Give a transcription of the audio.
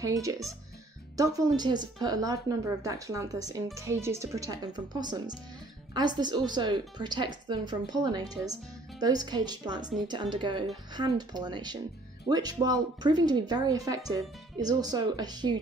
Cages. DOC volunteers have put a large number of Dactylanthus in cages to protect them from possums. As this also protects them from pollinators, those caged plants need to undergo hand pollination, which, while proving to be very effective, is also a huge